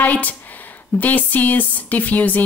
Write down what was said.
This is diffusing.